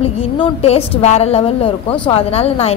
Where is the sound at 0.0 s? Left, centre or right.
Left.